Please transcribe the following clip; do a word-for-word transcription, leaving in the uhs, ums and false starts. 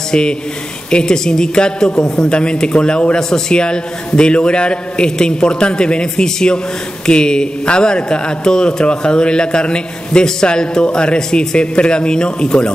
Este sindicato, conjuntamente con la obra social, de lograr este importante beneficio que abarca a todos los trabajadores de la carne de Salto, Arrecife, Pergamino y Colón.